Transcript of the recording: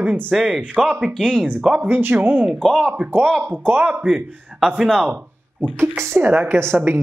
26, COP 15, COP 21, COP, COP, COP. Afinal, o que será que essa